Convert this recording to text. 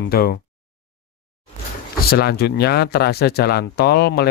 Selanjutnya trase jalan tol.